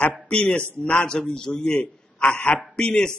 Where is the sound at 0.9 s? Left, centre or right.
Centre.